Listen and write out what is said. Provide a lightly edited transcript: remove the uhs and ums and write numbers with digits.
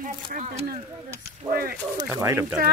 I might have done.